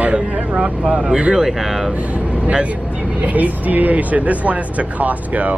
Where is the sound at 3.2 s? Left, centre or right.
Right.